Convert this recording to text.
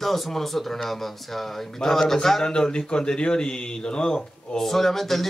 Somos nosotros nada más, o sea, invitados a tocar. ¿Van a estar presentando el disco anterior y lo nuevo? ¿O solamente el